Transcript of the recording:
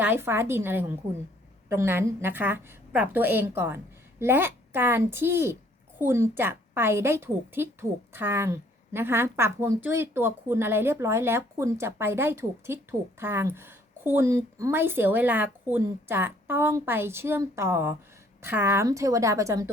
ย้ายฟ้าดินอะไรของคุณตรงนั้นนะคะ ปรับตัวเองก่อน และการที่คุณจะไปได้ถูกทิศถูกทางนะคะ ปรับฮวงจุ้ยตัวคุณอะไรเรียบร้อยแล้ว คุณจะไปได้ถูกทิศถูกทาง คุณไม่เสียเวลาคุณจะต้องไปเชื่อมต่อ ถามเทวดาประจำตัว